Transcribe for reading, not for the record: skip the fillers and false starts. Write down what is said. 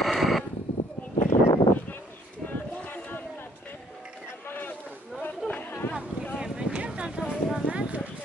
No, tam pójdziemy, nie? W tamtą stronę.